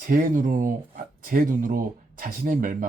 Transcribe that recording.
제 눈으로 자신의 멸망.